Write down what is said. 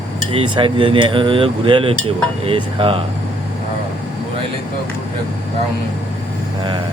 এই সাইড দিয়ে নিয়ে ঘুরে লইতে হইব। এই হ্যাঁ। হ্যাঁ, ঘুরাইলে তো রাউন্ড। হ্যাঁ।